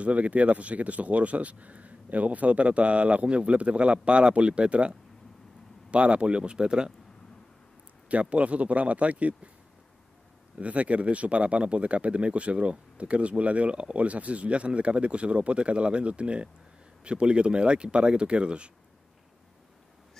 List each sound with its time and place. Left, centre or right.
0.0 s speech: right
8.1 s speech: right
10.6 s speech: right